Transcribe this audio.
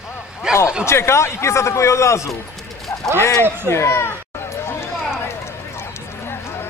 O, ucieka i pies atakuje od razu. Pięknie.